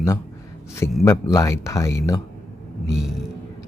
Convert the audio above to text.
เนาะสิงห์แบบลายไทยเนาะ นี่